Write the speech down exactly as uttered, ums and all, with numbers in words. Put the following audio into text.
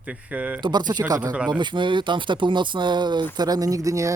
Tych, To bardzo jeśli chodzi o ciekawe, bo czekoladę. myśmy tam w te północne tereny nigdy nie.